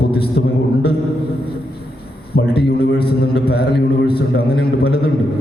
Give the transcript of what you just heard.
Buddhist ഉണ്ട്, multi universe എന്നുണ്ട്, parallel universe ഉണ്ട്, അങ്ങനെയുണ്ട്, പലതുണ്ട്.